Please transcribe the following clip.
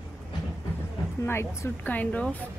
Night suit kind of.